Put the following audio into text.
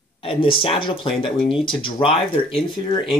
In the sagittal plane that we need to drive their inferior